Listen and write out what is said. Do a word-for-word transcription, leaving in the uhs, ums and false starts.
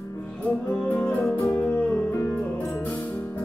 Oh.